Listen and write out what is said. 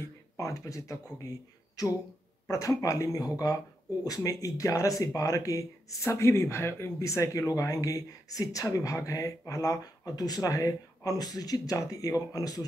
5 बजे तक होगी। जो प्रथम पाली में होगा वो उसमें 11 से 12 के सभी विषय के लोग आएंगे। शिक्षा विभाग है पहला और दूसरा है अनुसूचित जाति एवं अनुसूचित।